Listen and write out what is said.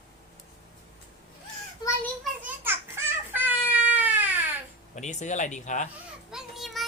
วันนี้ไปซื้อกับข้าวค่ะ วันนี้ซื้ออะไรดีคะ วันนี้มา